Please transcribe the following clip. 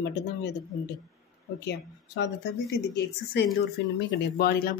மட்டும்தாங்க இதுக்கு உண்டு. ஓகே, ஸோ அதை தவிர்த்து இதுக்கு எக்ஸஸாக எந்த ஒரு ஃபின்னுமே கிடையாது. பாடிலாம்.